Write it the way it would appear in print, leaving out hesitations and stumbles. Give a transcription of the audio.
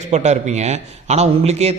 எக்ஸ்பர்ட்டாக இருப்பீங்க. ஆனால் உங்களுக்கே.